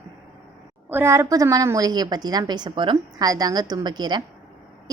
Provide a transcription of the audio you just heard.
ஒரு அற்புதமான மூலிகையை பற்றி தான் பேச போகிறோம். அதுதாங்க தும்பக்கீரை.